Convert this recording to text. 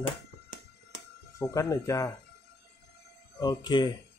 นะ โฟกัสหน่อยจ้า โอเค